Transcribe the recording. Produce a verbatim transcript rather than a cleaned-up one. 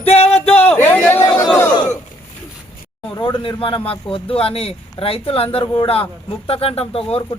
వద్దు. రోడ్డు నిర్మాణం మాకు వద్దు అని రైతులందరూ కూడా ముక్తకంఠంతో కోరుకుంటున్నారు.